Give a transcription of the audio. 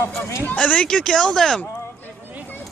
I think you killed him.